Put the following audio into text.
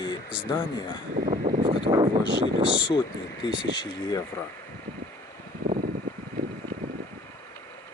Здание, в которое вложили сотни тысяч евро.